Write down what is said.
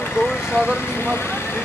গৌর সাধারণ সমাজ।